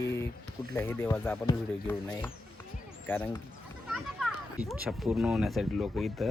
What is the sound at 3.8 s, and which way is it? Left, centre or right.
Children playing, centre.